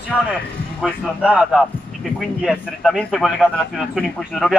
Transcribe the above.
In questa ondata e che quindi è strettamente collegata alla situazione in cui ci troviamo.